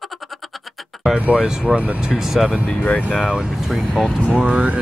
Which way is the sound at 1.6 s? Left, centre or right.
Right.